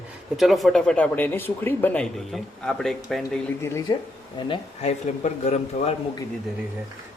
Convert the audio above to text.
તો ચલો, ફટાફટ આપણે એની સુખડી બનાવી લઈએ. આપણે એક પેન લઈ લીધેલી છે, એને હાઈ ફ્લેમ પર ગરમ થવા મૂકી દીધેલી છે.